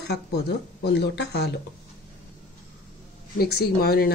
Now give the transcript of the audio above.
ಹಾಕ್ಬೋದು. ಒಂದು ಲೋಟ ಹಾಲು. ಮಿಕ್ಸಿಗೆ ಮಾವಿನ ಹಣ್ಣು.